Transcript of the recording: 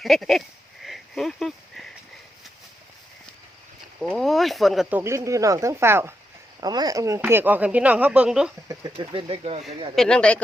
โอ้ย ฝนก็ตกลิ้นพี่น้องทั้งฟ้าว เอามาเทกออกให้พี่น้องเขาเบิ่งดู เป็นได้ก็ เป็นจังได